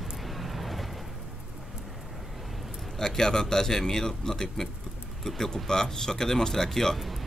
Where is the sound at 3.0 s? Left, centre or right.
Centre.